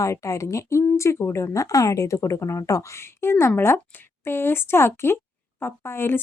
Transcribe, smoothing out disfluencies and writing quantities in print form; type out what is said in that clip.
അരിഞ്ഞ ഇഞ്ചി കൂടെ ഒന്ന് ആഡ് ചെയ്ത് കൊടുക്കണം കേട്ടോ. ഇത് നമ്മൾ പേസ്റ്റാക്കി പപ്പായയിൽ.